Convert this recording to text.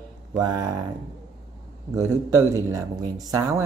Và người thứ tư thì là 1.600.